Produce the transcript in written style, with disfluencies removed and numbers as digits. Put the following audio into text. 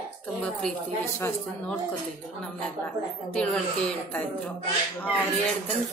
ತುಂಬ ಪ್ರೀತಿ ವಿಶ್ವಾಸದಿಂದ ನೋಡ್ಕೋತಿದ್ರು, ನಮ್ಮನ್ನೆಲ್ಲ ತಿಳುವಳಿಕೆ ಹೇಳ್ತಾಯಿದ್ರು. ಅವ್ರು ಹೇಳ್ದಂಗೆ.